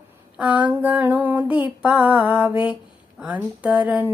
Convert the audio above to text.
આંગણું દીપાવે, અંતર.